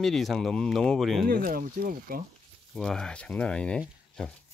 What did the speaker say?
3mm 이상 넘어버리는데. 동영상 한번 찍어볼까? 와, 장난 아니네. 자.